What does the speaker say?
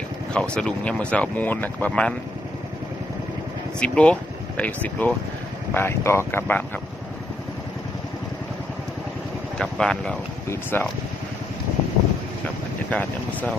เขาสะดุ้งยามมื้อเช้าหมู่นะประมาณ 10 โลได้10 โลไปต่อกลับบ้านครับ กลับบ้านเราตื่นเช้า ครับบรรยากาศยามมื้อเช้า